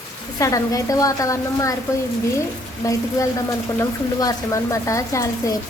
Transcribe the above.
సడన్గా అయితే వాతావరణం మారిపోయింది. బయటికి వెళ్దాం అనుకున్నాం, ఫుల్ వర్షం అనమాట. చాలాసేపు.